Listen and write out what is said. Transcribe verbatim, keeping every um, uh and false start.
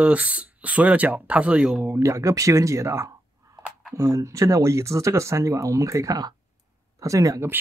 所有的脚它是有两个 P N 结的啊。嗯，现在我已知这个三极管，我们可以看啊，它是有两个 P。